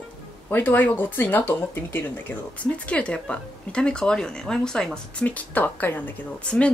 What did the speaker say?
割とワイはごついなと思って見てるんだけど、爪つけるとやっぱ見た目変わるよね。ワイもさ、今爪切ったばっかりなんだけど、爪。